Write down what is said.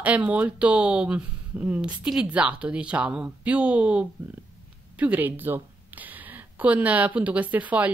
È molto stilizzato, diciamo, più grezzo, con appunto queste foglie.